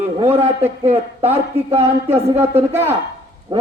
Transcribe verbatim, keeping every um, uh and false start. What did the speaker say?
ಹೋರಾಟಕ್ಕೆ ತಾರ್ಕಿಕ ಅಂತ್ಯ ಸಿಗೋ ತನಕ.